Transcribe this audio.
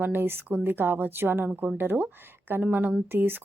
ఏమన్నా ఇసుకుంది కావచ్చు అని అనుకుంటారు. కానీ మనం తీసుకు.